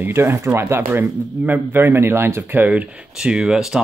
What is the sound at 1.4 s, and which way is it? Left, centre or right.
Speech, right.